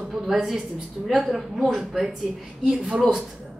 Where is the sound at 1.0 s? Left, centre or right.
Centre.